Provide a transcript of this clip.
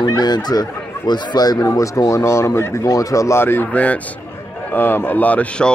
Tuned in to what's Flavin and what's going on. I'm gonna be going to a lot of events, a lot of shows.